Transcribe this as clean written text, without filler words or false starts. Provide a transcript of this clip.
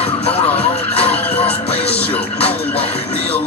Motorhome, chrome, spaceship, moonwalking, Neil.